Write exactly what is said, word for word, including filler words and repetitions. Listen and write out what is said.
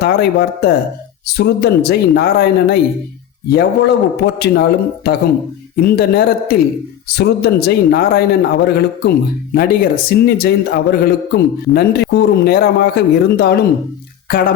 தாரை வார்த்த ஸ்ருதன் ஜெய் நாராயணனை எவ்வளவு போற்றினாலும் தகும். இந்த நேரத்தில் ஸ்ருதன் ஜெய் நாராயணன் அவர்களுக்கும் நடிகர் சின்னி ஜெயந்த் அவர்களுக்கும் நன்றி கூறும் நேரமாக இருந்தாலும் கடம்.